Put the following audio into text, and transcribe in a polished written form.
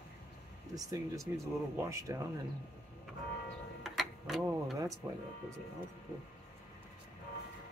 This thing just needs a little wash down and... Oh, that's why that goes in. Okay, cool.